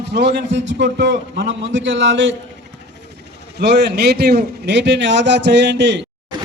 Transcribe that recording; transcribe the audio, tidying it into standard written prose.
Slogans ఇచ్చుకుంటూ మనం ముందుకెళ్ళాలి. నీటిని ఆదా చేయండి.